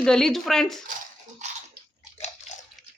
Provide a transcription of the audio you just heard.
ಗಲೀಜು ಫ್ರೆಂಡ್ಸ್.